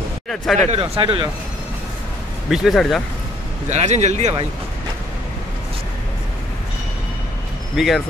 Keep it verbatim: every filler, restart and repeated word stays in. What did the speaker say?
Side हो जाओ, side हो जाओ, बीच में साइड जा। राजन जल्दी है भाई। Be careful.